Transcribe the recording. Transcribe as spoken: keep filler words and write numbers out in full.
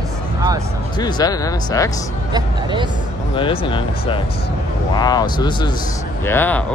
Awesome. Dude, is that an N S X? Yeah, that is. Oh, that is an N S X. Wow, so this is, yeah.